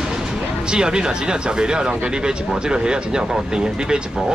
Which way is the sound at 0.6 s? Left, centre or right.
Right.